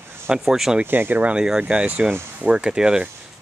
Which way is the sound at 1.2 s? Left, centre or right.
Centre.